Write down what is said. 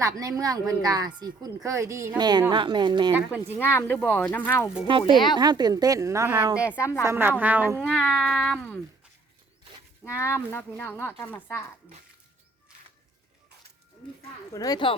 หรับในเมืองเพิ่นกาสิคุ้นเคยดีเนาะ แม่นเนาะแม่นแม่น จักเพิ่นสิงามหรือบ่น้ำเฮาบ่ฮู้ เฮาตื่น แล้ว เฮาตื่นเต้นเนาะเฮา แต่สำหรับ สำหรับเฮา มันงาม งามเนาะพี่น้องเนาะธรรมชาติ เพิ่นเฮ้ยท้อง